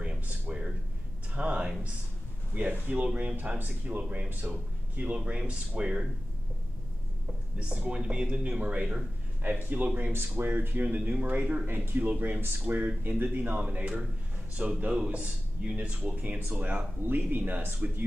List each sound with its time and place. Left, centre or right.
0.0 s a sound: centre
1.3 s speech: centre
7.5 s speech: centre
9.4 s speech: right